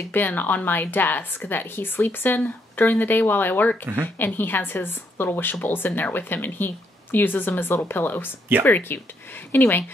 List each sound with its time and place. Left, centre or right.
0.1 s a woman's voice: left